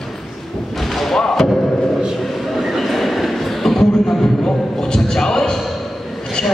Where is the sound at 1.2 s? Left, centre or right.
Centre.